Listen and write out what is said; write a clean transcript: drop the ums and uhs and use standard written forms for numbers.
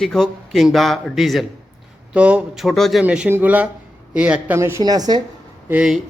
হোক কিংবা ডিজেল। তো ছোট যে মেশিনগুলা, এই একটা মেশিন আছে, এই।